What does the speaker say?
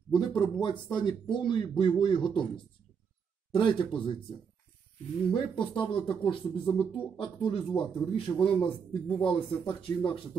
Вони перебувають в стані повної бойової готовності. Третя позиція. Ми поставили також собі за мету актуалізувати. Верніше, вона у нас відбувалася так чи інакше.